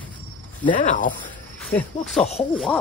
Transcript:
Now, it looks a whole lot